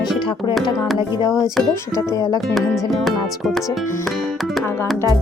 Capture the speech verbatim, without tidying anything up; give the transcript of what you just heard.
সে ঠাকুরের একটা গান লাগিয়ে দেওয়া হয়েছিল, সেটাতে আলাক নিরঞ্জনেও নাচ করছে। আর গানটা।